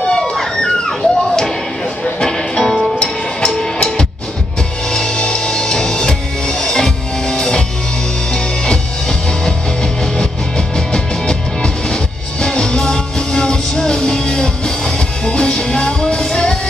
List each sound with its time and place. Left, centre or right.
0.0 s a sound: centre
2.1 s music: centre
10.9 s music: centre